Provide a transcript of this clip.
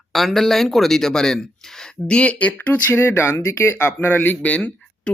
Underline করে দিতে পারেন। দিয়ে একটু ছেড়ে ডান দিকে আপনারা লিখবেন।